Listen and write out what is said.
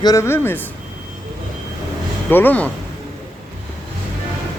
Görebilir miyiz? Dolu mu?